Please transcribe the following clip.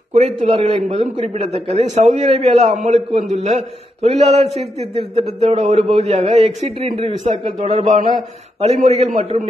குறைத்துள்ளார்கள் என்பதும் குறிப்பிடத்தக்கது. சவுதி அரேபியாவில் அமலுக்கு வந்துள்ள தொழிலாளர் சீர்திருத்தத்தோட ஒரு பகுதியாக எக்ஸிட் என்ட்ரி விசாக்கள் தொடர்பான வழிமுறைகள் மற்றும்